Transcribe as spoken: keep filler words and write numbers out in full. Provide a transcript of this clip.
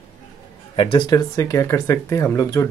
Adjuster से क्या कर सकते हैं हम लोग, जो।